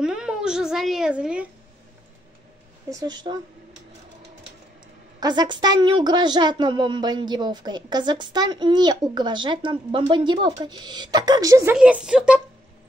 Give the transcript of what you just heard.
Ну, мы уже залезли. Если что. Казахстан не угрожает нам бомбардировкой. Казахстан не угрожает нам бомбардировкой. Так как же залезть сюда?